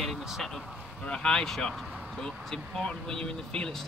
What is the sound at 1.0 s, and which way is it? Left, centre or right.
Speech, centre.